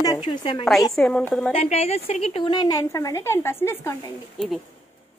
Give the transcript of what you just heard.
చూసామండి. ప్రైస్ ఏముంటుంది మరి? దాని ప్రైస్ వచ్చేసరికి 2995 అండి, 10% డిస్కౌంట్ అండి. ఇది.